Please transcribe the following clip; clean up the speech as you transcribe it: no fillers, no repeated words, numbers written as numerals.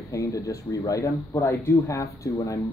Pain to just rewrite them, but I do have to, when I'm